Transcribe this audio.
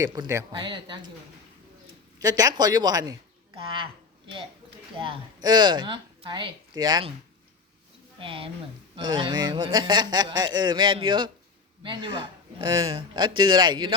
พพุ่นแดว ไปละจักอยู่ จะจักข่อยอยู่บ่หั่นนี่ กาเยกา เออ ฮะไป เตียง แม่มึง เออแม่มึง เออแม่นอยู่ แม่นอยู่บ่ เออแล้วจืออะไรอยู่เนาะ